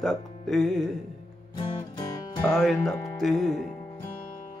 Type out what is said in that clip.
たくて会えなくて。